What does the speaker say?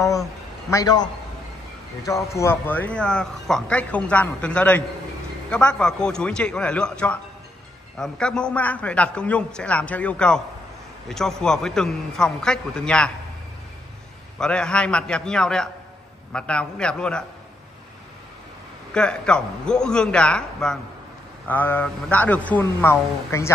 May đo để cho phù hợp với khoảng cách không gian của từng gia đình. Các bác và cô chú anh chị có thể lựa chọn các mẫu mã, có thể đặt công nhung sẽ làm theo yêu cầu để cho phù hợp với từng phòng khách của từng nhà. Và đây hai mặt đẹp như nhau đây ạ, mặt nào cũng đẹp luôn ạ. Kệ cổng gỗ hương đá vàng đã được phun màu cánh gián.